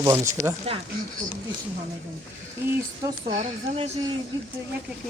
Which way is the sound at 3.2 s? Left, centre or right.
Right.